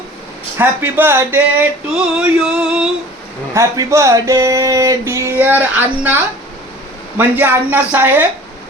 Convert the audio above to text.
Happy birthday to you, happy birthday dear Anna, म्हणजे अण्णा साहेब.